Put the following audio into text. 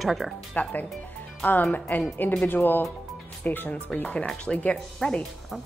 Charger, that thing. And individual stations where you can actually get ready on